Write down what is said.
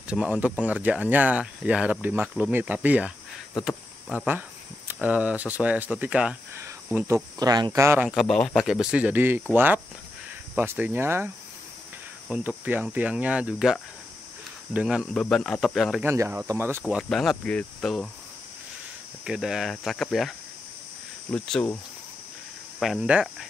Cuma untuk pengerjaannya ya harap dimaklumi, tapi ya tetap sesuai estetika. Untuk rangka bawah pakai besi jadi kuat pastinya. Untuk tiang-tiangnya juga dengan beban atap yang ringan ya otomatis kuat banget gitu. Oke deh, cakep ya, lucu, pendek.